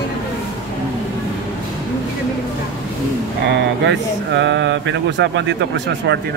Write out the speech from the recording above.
Guys, pinag-usapan dito Christmas party.